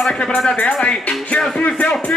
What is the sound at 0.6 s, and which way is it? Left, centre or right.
Speech, left.